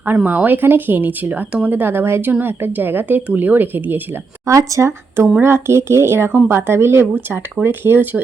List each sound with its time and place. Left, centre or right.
0.3 s a woman's voice: right
4.4 s a woman's voice: right